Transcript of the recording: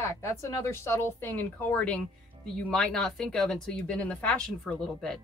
That's another subtle thing in cohorting that you might not think of until you've been in the fashion for a little bit.